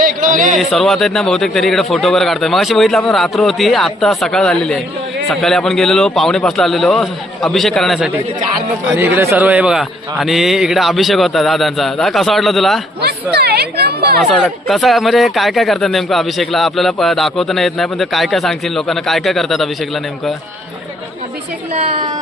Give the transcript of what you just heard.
आणि सर्व आता आहेत ना बहुतेक तरी इकडे फोटो वगैरे काढतोय. मग अशी बघितलं आपण, रात्र होती, आता सकाळ झालेली आहे. सकाळी आपण गेलेलो, 4:45ला आलेलो अभिषेक करण्यासाठी. आणि इकडे सर्व आहे बघा. आणि इकडे अभिषेक होता दादांचा. दादा, कसा वाटला तुला? मस्त वाटलं. कसं म्हणजे काय काय करतात नेमकं अभिषेकला? आपल्याला दाखवता नाही येत नाही, पण ते काय काय सांगशील लोकांना, काय काय करतात अभिषेकला नेमकं? अभिषेकला.